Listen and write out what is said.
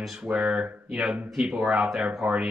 Where, you know, people are out there partying.